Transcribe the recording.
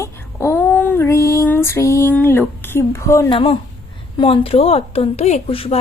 ওং হ্রিং শ্রীং লক্ষ্মীভ্য নমঃ মন্ত্র অত্যন্ত 21 বার।